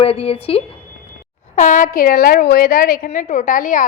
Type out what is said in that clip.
করে দিয়েছি। কেরালার ওয়েদার এখানে টোটালি।